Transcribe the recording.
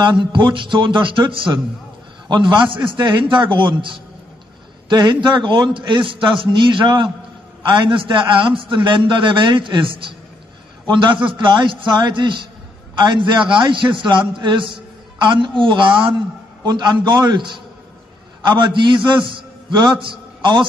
Putsch zu unterstützen. Und was ist der Hintergrund? Der Hintergrund ist, dass Niger eines der ärmsten Länder der Welt ist und dass es gleichzeitig ein sehr reiches Land ist an Uran und an Gold. Aber dieses wird aus